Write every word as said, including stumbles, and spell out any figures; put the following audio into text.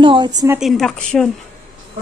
No, it's not induction.